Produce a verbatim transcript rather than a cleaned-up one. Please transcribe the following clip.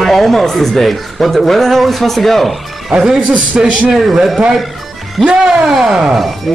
Almost as big. What? The, where the hell are we supposed to go? I think it's a stationary red pipe. Yeah!